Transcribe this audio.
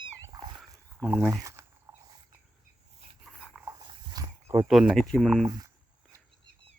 มั่งไหม ก็ต้นไหนที่มัน